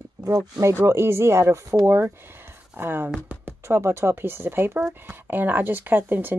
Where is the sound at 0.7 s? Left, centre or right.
Right.